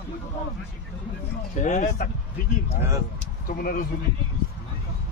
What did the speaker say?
Ne, tak vidím, ne? Tomu nerozumím.